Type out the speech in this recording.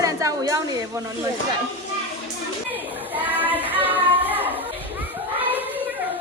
တန်းကျောင်းကိုရောက်နေရပေါ့နော်ဒီမှာကြည့်လိုက်။